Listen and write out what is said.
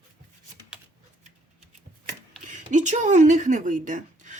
Нічого в них не вийде.